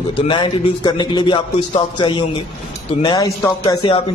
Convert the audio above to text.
तो नया इंट्रोड्यूस करने के लिए भी आपको स्टॉक चाहिए होंगे। तो नया स्टॉक कैसे आप